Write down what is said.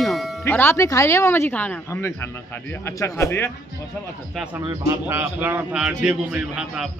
और आपने खा लिया मामा जी खाना? हमने खाना खा लिया, अच्छा खा लिया और सब अच्छा। चासन में भात था, फलाना था, डेगो में भात था।